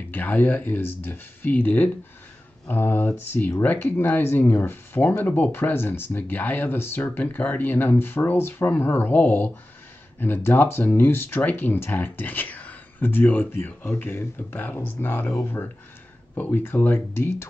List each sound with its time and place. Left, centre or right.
0.1 s speech: left